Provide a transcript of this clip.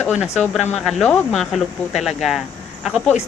Na sobrang mga kalog po talaga. Ako po is